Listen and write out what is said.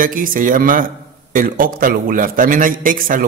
Aquí se llama el octalobular. También hay